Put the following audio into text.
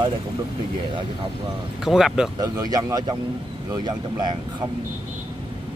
Đây cũng đứng đi về thôi chứ không có gặp được. Từ người dân trong làng không.